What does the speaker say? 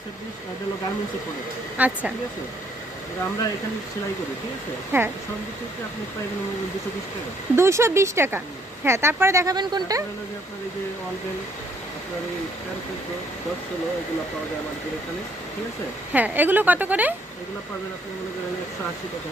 26, এটা হলো গার্মেন্টসের প্রোডাক্ট। আচ্ছা। ঠিক আছে, এটা আমরা এখানে সেলাই করি, ঠিক আছে? হ্যাঁ। সব দিক থেকে আপনি পাইবেন মনে করেন 220 টাকা। 220 টাকা। হ্যাঁ, তারপরে দেখাবেন কোনটা? তারপরে হলো যে আপনার এই যে অলবেল, আপনার এই 13 14 10 16, এগুলো পাওয়া যায় আমাদের এখানে, ঠিক আছে? হ্যাঁ, এগুলো কত করে? এগুলো পাবেন আপনি মনে করেন 180 টাকা।